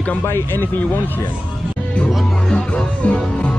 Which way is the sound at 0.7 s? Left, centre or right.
Left.